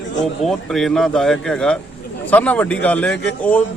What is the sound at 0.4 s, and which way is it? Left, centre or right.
A man's voice, centre.